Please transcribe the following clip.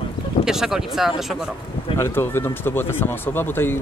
1 lipca zeszłego roku. Ale to wiadomo, czy to była ta sama osoba, bo tutaj